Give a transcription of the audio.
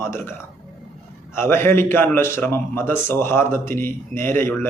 മാതൃക. അവഹേളിക്കാനുള്ള ശ്രമം മതസൗഹാർദ്ദത്തിന് നേരെയുള്ള.